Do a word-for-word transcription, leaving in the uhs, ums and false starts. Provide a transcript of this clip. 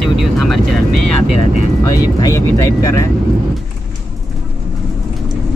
Videos हमारे channel में आते रहते हैं। और ये भाई अभी ड्राइव कर रहा है।